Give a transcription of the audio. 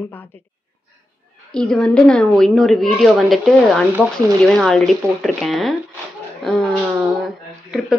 பார்த்துட்டு இது வந்து நான் இன்னொரு வீடியோ வந்துட்டு அன்பாக்சிங் வீடியோவை நான் ஆல்ரெடி போட்டிருக்கேன். ட்ரிப்பு.